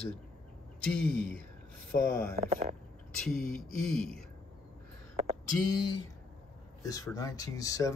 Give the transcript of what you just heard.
A D5TE. D is for 1970.